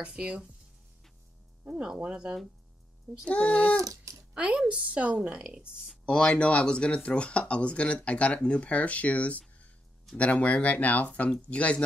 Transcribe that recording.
A few. I'm not one of them. I'm super nice. I am so nice. Oh, I know. I was gonna throw out. I got a new pair of shoes that I'm wearing right now from, you guys know.